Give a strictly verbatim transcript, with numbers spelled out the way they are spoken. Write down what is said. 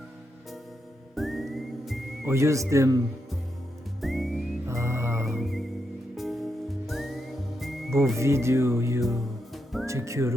O yüzden aa, bu videoyu çekiyorum.